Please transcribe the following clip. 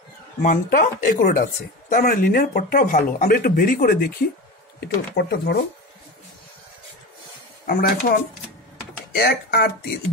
মানটা একুরেট আছে, তার মানে লিনিয়ার পটটাও ভালো। আমরা একটু ভেরি করে দেখি, একটু পটটা ধরো। আমরা এখন 1 আর 3।